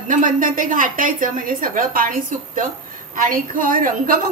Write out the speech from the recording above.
मधनं ते घाटायचं म्हणजे सगळं पाणी सुकतं आणि रंग.